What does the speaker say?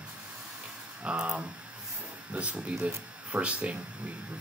This will be the first thing we